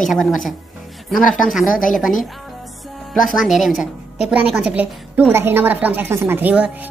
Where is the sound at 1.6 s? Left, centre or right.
Left.